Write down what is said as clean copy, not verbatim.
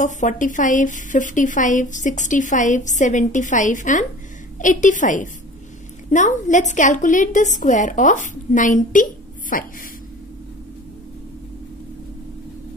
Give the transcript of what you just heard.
Of 45, 55, 65, 75 and 85. Now let's calculate the square of 95.